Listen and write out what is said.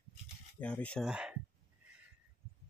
Yari sa.